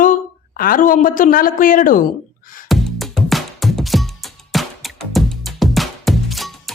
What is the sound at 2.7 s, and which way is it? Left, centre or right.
Music, centre.